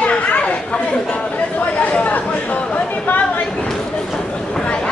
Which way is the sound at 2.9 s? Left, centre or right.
Left.